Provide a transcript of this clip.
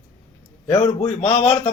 ఎవరు మా వాళ్ళు.